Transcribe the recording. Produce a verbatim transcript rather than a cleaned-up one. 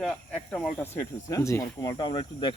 একটা মালটা সেট হয়েছে, হ্যাঁ? জি। মরকো মালটা আমরা একটু দেখ।